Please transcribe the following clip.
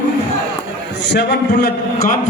7 bullet.